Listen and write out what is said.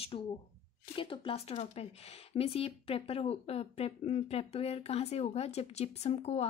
H2O, ठीक है। तो plaster of Paris means ये प्रेपेयर कहाँ से होगा, जब जिप्सम को।